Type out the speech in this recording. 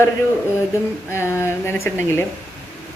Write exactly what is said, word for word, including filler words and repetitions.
വേറൊരു ഇതും എന്താണെന്ന് വെച്ചിട്ടുണ്ടെങ്കിൽ.